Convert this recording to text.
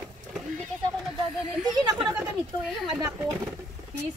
Hindi kasi ako nagaganito. Hindi din ako nagaganito eh, yung anak ko.